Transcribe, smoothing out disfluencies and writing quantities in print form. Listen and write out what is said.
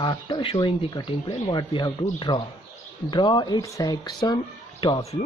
After showing the cutting plane, what we have to draw? Draw its section top view.